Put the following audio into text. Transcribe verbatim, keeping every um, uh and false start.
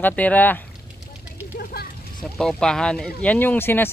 Nakatira sa paupahan. Yan yung sinasabi.